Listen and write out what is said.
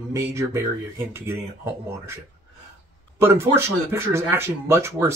Major barrier into getting home ownership. But unfortunately, the picture is actually much worse.